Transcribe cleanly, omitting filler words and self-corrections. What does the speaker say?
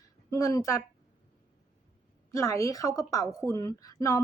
เงินจะ ไหลเข้ากระเป๋าคุณเนาะ